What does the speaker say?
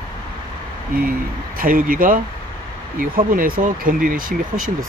이 다육이가 이 화분에서 견디는 힘이 훨씬 더.